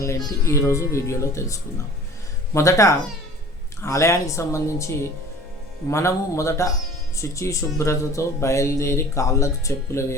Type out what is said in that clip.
ఏంటి ఈరోజు వీడియోలో తెలుసుకుందాం. మొదట ఆలయానికి సంబంధించి మనము మొదట శుచి శుభ్రతతో బయలుదేరి కాళ్ళకు చెప్పులు.